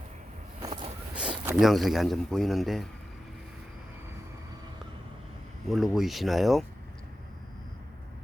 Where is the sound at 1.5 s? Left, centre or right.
Centre.